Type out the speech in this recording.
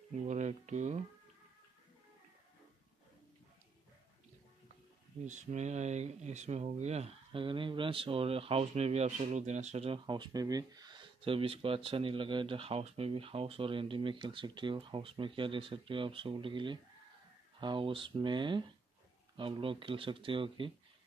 और एक तो इसमें हो गया है नहीं फ्रेंड्स। और हाउस में भी आप सब लोग देना चाहते हो, हाउस में भी जब इसको अच्छा नहीं लगा है तो हाउस में भी हाउस और एंडी में खेल सकते हो। हाउस में क्या दे सकते हो आप सब लोग के लिए, हाउस में आप लोग खेल सकते हो कि।